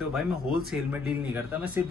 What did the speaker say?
तो भाई मैं होल सेल में डील नहीं करता, मैं सिर्फ।